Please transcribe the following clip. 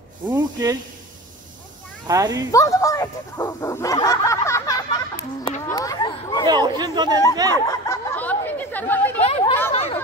Who killed Harry? Voldemort! Option तो देने दे। Option की जरूरत ही नहीं है।